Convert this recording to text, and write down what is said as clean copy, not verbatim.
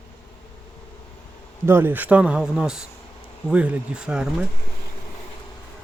Далі штанга в нас у вигляді ферми.